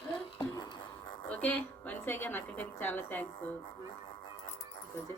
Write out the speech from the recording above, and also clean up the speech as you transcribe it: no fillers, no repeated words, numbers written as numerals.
Okay, once again అక్కకైతే చాలా thanks.